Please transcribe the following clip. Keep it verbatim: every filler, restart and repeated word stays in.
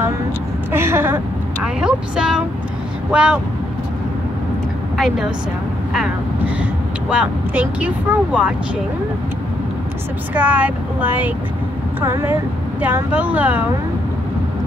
Um, I hope so. Well, I know so. I don't know. Well, thank you for watching. Subscribe, like, comment down below.